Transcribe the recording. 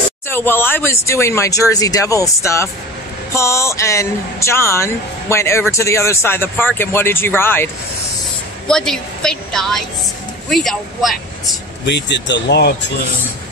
So while I was doing my Jersey Devil stuff, Paul and John went over to the other side of the park, and what did you ride? What do you think, guys? We got wet. We did the log flume.